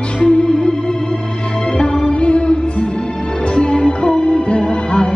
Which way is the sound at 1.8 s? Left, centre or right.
Left.